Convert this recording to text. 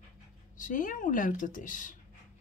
Zie je hoe leuk dat is?